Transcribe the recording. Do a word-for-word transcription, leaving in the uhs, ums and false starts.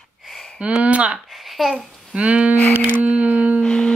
Mwah. Mm.